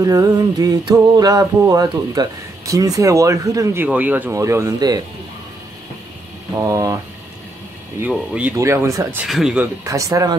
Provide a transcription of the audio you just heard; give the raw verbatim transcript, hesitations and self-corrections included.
흐른 뒤 돌아보아도, 그러니까 긴 세월 흐른 뒤 거기가 좀 어려웠는데, 어 이거 이 노래하고는 사, 지금 이거 다시 사랑한.